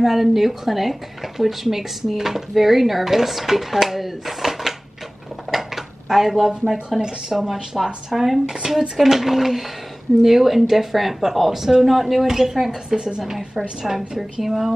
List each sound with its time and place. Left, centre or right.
0.0 s speech: centre
5.5 s dishes: centre
7.0 s speech: centre
12.9 s a woman's voice: right
13.2 s speech: centre